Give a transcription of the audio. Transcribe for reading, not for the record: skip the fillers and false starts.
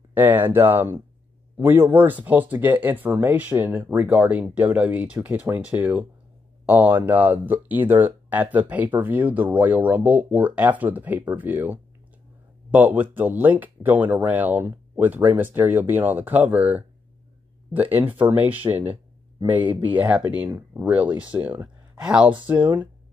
And we were supposed to get information regarding WWE 2K22 on either at the pay-per-view, the Royal Rumble, or after the pay-per-view. But with the link going around with Rey Mysterio being on the cover, the information may be happening really soon. How soon?